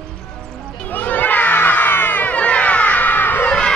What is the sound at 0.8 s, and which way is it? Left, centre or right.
Crowd, left.